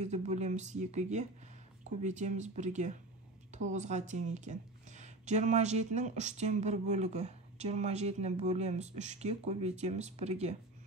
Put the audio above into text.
Бөлеміз 2-ге, көбейтеміз 1-ге, 9-ға тең екен. 27-нің 3-тен 1 бөлігі. 27-ні бөлеміз 3-ке, көбейтеміз 1-ге.